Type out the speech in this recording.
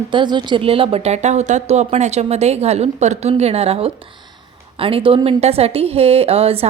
नंतर जो चिरलेला बटाटा होता तो आपण ह्याच्यामध्ये घालून परतून घेणार आहोत आणि 2 मिनटासाठी हे.